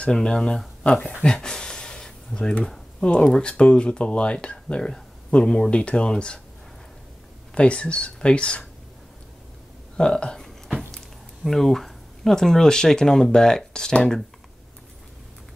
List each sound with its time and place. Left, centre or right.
0.1 s speech: centre
1.2 s a sound: centre
3.0 s speech: centre
7.5 s speech: left
9.9 s speech: centre